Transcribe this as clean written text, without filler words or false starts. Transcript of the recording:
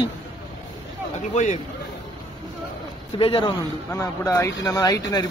ಅದು ಪೋಯೇರು ಬೇಜಾರು ಉಂಟು. ನನ್ನ ಕೂಡ IT ನನ್ನ ಐಟಿನ.